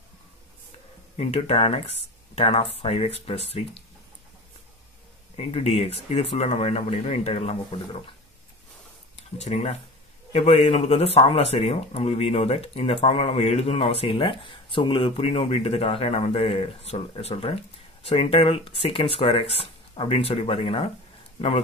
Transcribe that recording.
Into tan x tan of 5x plus 3 into dx. இது ஃபுல்லாக நம்ம என்ன பண்ணிடுறோம்? இன்டெகிரல் நம்ம போட்டுக்கிறோம், சரிங்களா? இப்போ இது நம்மளுக்கு வந்து ஃபார்முலா தெரியும் நம்மளுக்கு. We know that. இந்த ஃபார்முலா நம்ம எழுதணும்னு அவசியம் இல்லை. ஸோ உங்களுக்கு புரியணும் அப்படின்றதுக்காக நான் வந்து சொல்கிறேன். So integral secant square x அப்படின்னு சொல்லி பார்த்தீங்கன்னா நம்மளுக்கு.